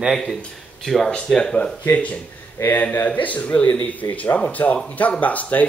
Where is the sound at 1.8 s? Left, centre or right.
Left.